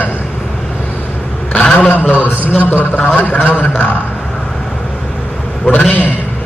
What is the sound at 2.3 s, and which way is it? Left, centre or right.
Speech, left.